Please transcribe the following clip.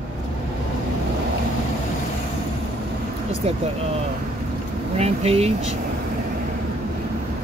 What's that, the Rampage?